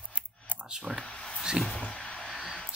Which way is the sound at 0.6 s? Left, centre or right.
Right.